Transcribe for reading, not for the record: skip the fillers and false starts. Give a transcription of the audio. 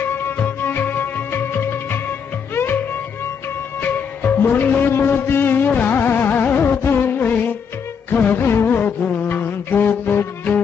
முல்லை மதியாதனை கரைவதும்.